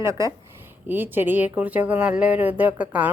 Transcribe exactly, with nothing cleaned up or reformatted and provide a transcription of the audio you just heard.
ഈ ചെടിയെക്കുറിച്ചൊക്കെ നല്ലൊരു ഇതൊക്കെ കാണും.